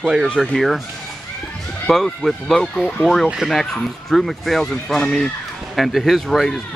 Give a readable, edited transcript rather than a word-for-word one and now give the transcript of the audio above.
Players are here, both with local Oriole connections. Drew McPhail's in front of me, and to his right is